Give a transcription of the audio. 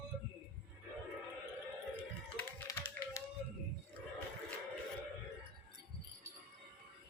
ญ